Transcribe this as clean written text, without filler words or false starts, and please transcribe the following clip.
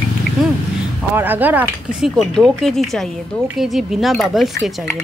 और अगर आप किसी को 2 केजी चाहिए, 2 केजी बिना बबल्स के चाहिए।